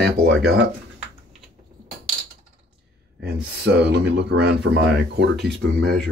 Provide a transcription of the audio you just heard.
Sample I got. And so let me look around for my quarter teaspoon measure.